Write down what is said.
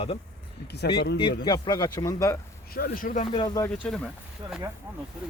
İki sefer Bir ilk uyguladım. yaprak açımında Şöyle şuradan biraz daha geçelim mi? Şöyle gel. Ondan sonra.